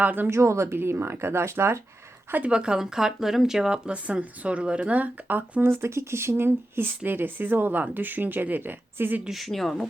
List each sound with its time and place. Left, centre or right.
0.0 s speech: right
0.3 s speech: right
0.8 s speech: right
2.5 s speech: centre
3.8 s speech: right
5.8 s speech: right
9.3 s speech: centre